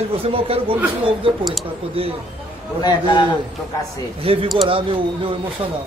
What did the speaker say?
De você, mas eu quero Gomes de novo depois, para poder Boneca do cacete. Revigorar meu emocional.